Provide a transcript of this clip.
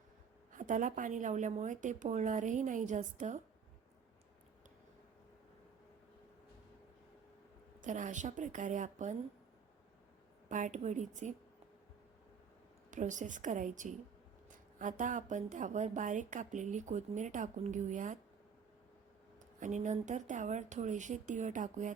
हाताला पाणी लावल्यामुळे ते पोळणारही नाही जास्त. तर अशा प्रकारे आपण पाटवडीची प्रोसेस करायची. आता आपण त्यावर बारीक कापलेली कोथिंबीर टाकून घेऊयात आणि नंतर त्यावर थोडेसे तीळ टाकूयात.